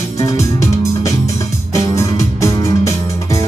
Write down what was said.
(no speech)